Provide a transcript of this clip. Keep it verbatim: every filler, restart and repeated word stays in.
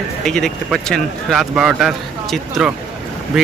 এই যে দেখতে পাচ্ছেন রাত বারোটার চিত্র।